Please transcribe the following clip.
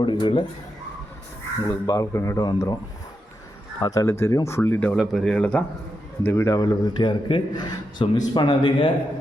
Road வியூவில் உங்களுக்கு பால்கனியோட வந்துடும். பார்த்தாலே தெரியும், ஃபுல்லி டெவலப் ஏரியாவில் தான் இந்த வீடு அவைலபிலிட்டியாக இருக்குது. ஸோ மிஸ் பண்ணாதீங்க.